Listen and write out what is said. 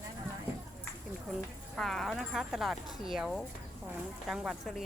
เป็นคนขาวนะคะ ตลาดเขียวของจังหวัดสุรินทร์